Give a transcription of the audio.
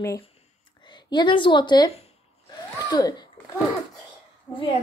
1 złoty, który... Wiem.